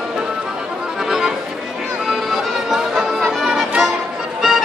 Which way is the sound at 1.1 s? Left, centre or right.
Centre.